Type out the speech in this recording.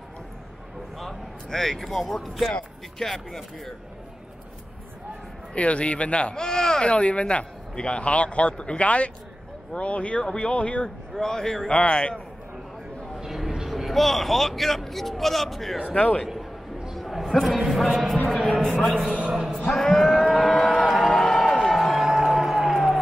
Hey, come on, work the count. Get capping up here. He doesn't even know. He don't even know. We got Harper. We got it? We're all here? Are we all here? We're all here. All right. Come on, Hawk, get up. Get your butt up here. Let's do it.